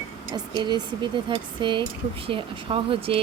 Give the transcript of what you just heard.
আজকের রেসিপিতে থাকছে খুব সহজে।